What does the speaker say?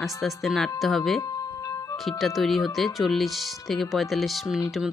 আস্তে আস্তে নাড়তে হবে। ক্ষীরটা তৈরি হতে 40 থেকে 45 মিনিটের মতো।